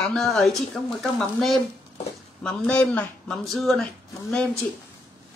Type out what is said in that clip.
Ấy chị, các mắm nêm. Mắm nêm này, mắm dưa này, mắm nêm chị.